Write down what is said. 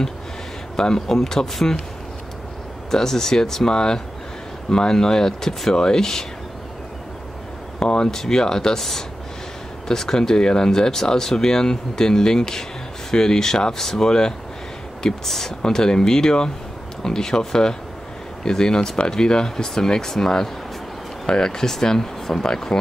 Beim Umtopfen. Das ist jetzt mal mein neuer Tipp für euch. Und ja, das könnt ihr ja dann selbst ausprobieren. Den Link für die Schafswolle gibt's unter dem Video. Und ich hoffe, wir sehen uns bald wieder. Bis zum nächsten Mal. Euer Christian vom Balkon.